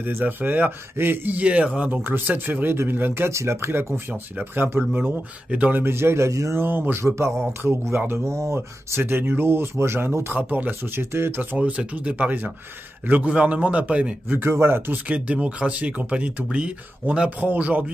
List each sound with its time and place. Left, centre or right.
0.0 s speech: right
2.0 s speech: right
3.3 s speech: right
4.1 s speech: right
6.6 s speech: right
7.0 s speech: right
10.3 s speech: right
11.5 s speech: right
14.3 s speech: right
15.0 s speech: right